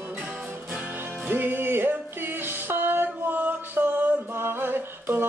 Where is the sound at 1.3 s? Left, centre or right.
Right.